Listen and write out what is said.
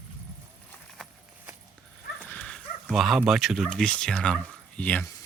Вага, бачу, тут 200 грам є.